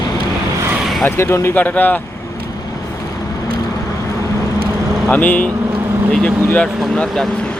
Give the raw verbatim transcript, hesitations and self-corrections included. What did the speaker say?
আজকে ডন্ডি কাটাটা আমি এই যে গুজরাট সোমনাথ যাচ্ছি।